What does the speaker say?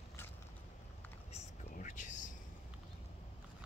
It's gorgeous.